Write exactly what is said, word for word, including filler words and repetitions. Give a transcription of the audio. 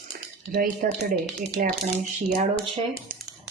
રાઈ તતડે એટલે આપણે શિયાળો છે.